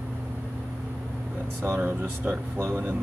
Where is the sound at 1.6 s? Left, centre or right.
Right.